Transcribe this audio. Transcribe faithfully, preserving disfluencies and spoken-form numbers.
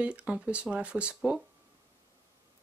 Un peu sur la fausse peau.